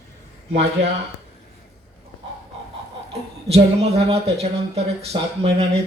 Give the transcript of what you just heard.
माझ्या जन्म झाला त्याच्यानंतर एक 7 महिन्याने.